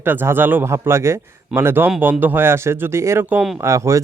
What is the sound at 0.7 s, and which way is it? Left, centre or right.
Speech, right.